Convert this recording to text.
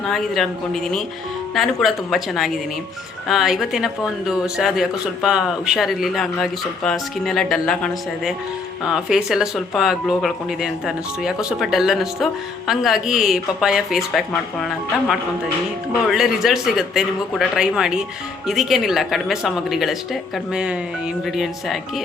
ಚೆನ್ನಾಗಿದ್ದೀರಾ ಅಂದ್ಕೊಂಡಿದ್ದೀನಿ. ನಾನು ಕೂಡ ತುಂಬ ಚೆನ್ನಾಗಿದ್ದೀನಿ. ಇವತ್ತೇನಪ್ಪ ಒಂದು ಹೊಸ ಅದು ಯಾಕೋ ಸ್ವಲ್ಪ ಹುಷಾರಿರಲಿಲ್ಲ, ಹಂಗಾಗಿ ಸ್ವಲ್ಪ ಸ್ಕಿನ್ನೆಲ್ಲ ಡಲ್ಲಾಗಿ ಕಾಣಿಸ್ತಾ ಇದೆ, ಫೇಸ್ ಎಲ್ಲ ಸ್ವಲ್ಪ ಗ್ಲೋ ಕಳ್ಕೊಂಡಿದೆ ಅಂತ ಅನ್ನಿಸ್ತು, ಯಾಕೋ ಸ್ವಲ್ಪ ಡಲ್ ಅನ್ನಿಸ್ತು. ಹಾಗಾಗಿ papaya face pack ಮಾಡ್ಕೊಳ್ಳೋಣ ಅಂತ ಮಾಡ್ಕೊತಾ ಇದ್ದೀನಿ. ತುಂಬ ಒಳ್ಳೆ ರಿಸಲ್ಟ್ ಸಿಗುತ್ತೆ, ನಿಮಗೂ ಕೂಡ ಟ್ರೈ ಮಾಡಿ. ಇದಕ್ಕೇನಿಲ್ಲ, ಕಡಿಮೆ ಸಾಮಗ್ರಿಗಳಷ್ಟೇ, ಕಡಿಮೆ ಇಂಗ್ರೀಡಿಯೆಂಟ್ಸ್ ಹಾಕಿ.